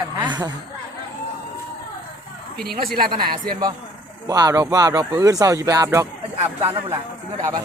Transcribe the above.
ฮะ พี่หนิงเราสิลาตนาเซียนบ่ บ่อาบดอกบ่อาบดอกมื้ออื่นเช้าสิไปอาบดอก อาบจานแล้วบุล่ะสิเมื่ออาบ